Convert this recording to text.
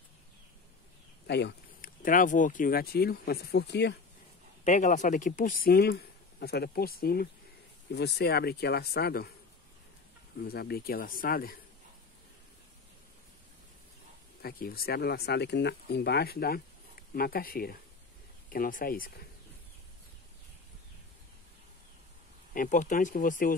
Aí, ó. Travou aqui o gatilho com essa forquilha. Pega a laçada aqui por cima, laçada por cima, e você abre aqui a laçada, ó. Vamos abrir aqui a laçada. Tá aqui, você abre a laçada aqui embaixo da macaxeira, que é a nossa isca. É importante que você use